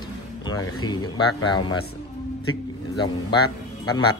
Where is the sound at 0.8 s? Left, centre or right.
Centre.